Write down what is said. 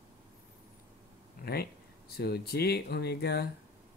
Right, so j omega.